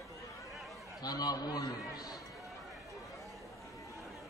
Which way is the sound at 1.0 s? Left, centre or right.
Left.